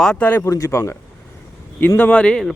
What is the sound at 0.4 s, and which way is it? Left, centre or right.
Speech, left.